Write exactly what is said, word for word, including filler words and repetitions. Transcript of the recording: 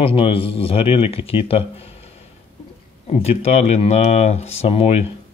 Сгорели какие-то детали на самой.